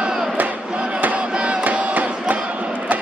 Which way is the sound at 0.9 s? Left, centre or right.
Right.